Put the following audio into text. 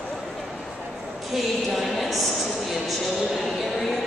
Kay Dynas to the agility area,